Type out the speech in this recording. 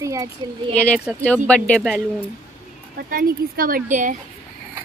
ये देख सकते हो बर्थडे बैलून, पता नहीं किसका बर्थडे है।